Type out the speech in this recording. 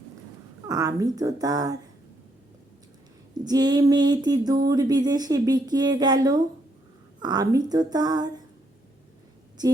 আমি তো তার। যে মেয়েটি দূর বিদেশে বিকিয়ে গেল, আমি তো তার। যে।